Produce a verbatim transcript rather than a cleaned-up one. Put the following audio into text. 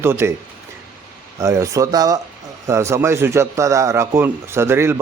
होते. अ, स्वतः अ, समयसूचकता राखून सदरील.